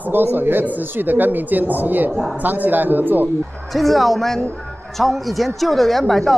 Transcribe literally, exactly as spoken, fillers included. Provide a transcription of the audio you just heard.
市公所也会持续的跟民间企业长期来合作。其实啊，我们从以前旧的远百到。